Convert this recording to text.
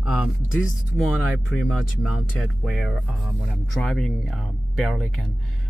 This one I pretty much mounted where when I'm driving, barely can